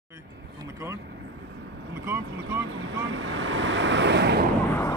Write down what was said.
From the cone. From the cone, from the cone, from the cone.